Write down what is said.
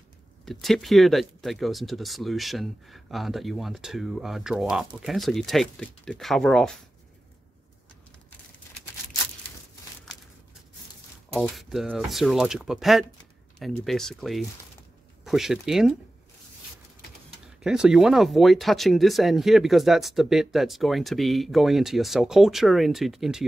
The tip here that goes into the solution that you want to draw up. Okay, so you take the cover off of the serological pipette and you basically push it in. Okay, so you want to avoid touching this end here because that's the bit that's going to be going into your cell culture, into